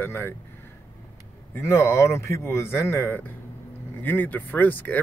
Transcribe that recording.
That night. You know, all them people was in there. You need to frisk.